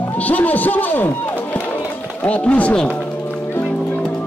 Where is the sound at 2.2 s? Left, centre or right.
Left.